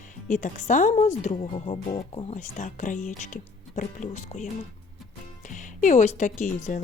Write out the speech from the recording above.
І так само з другого боку, ось так краєчки приплюскуємо. І ось такий зелений.